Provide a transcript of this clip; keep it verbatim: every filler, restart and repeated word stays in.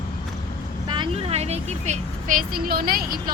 బెంగళూరు హైవేకి ఫే ఫేసింగ్లోనే ఈ.